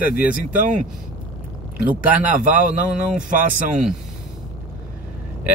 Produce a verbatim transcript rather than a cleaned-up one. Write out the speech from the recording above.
Dias. Então, no carnaval não, não façam.